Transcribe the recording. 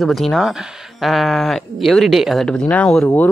பார்த்தீங்கன்னா எவ்ரிடே, அதாவது பார்த்தீங்கன்னா ஒரு